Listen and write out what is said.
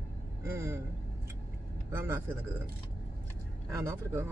But I'm not feeling good. I don't know. I'm gonna go home.